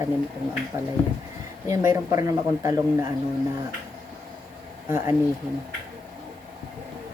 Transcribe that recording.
Tanim kong ampalaya. Ayan, mayroon pa rin naman akong talong na ano na aanihin.